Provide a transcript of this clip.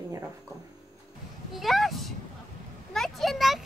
Тренировку. Ляж. Ботинок.